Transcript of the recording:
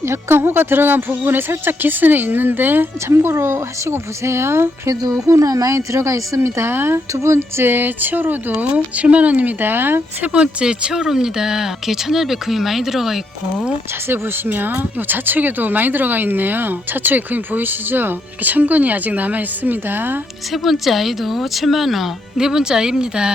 약간 호가 들어간 부분에 살짝 기스는 있는데 참고로 하시고 보세요. 그래도 호는 많이 들어가 있습니다. 두 번째 치어로도 7만원입니다. 세 번째 치어로입니다. 이렇게 천열배 금이 많이 들어가 있고 자세히 보시면 이 좌측에도 많이 들어가 있네요. 좌측에 금이 보이시죠? 이렇게 천근이 아직 남아 있습니다. 세 번째 아이도 7만원. 네 번째 아이입니다.